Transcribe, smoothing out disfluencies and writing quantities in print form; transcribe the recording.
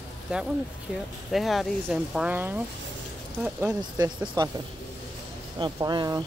That one is cute. They have these in brown. What is this? This is like a brown.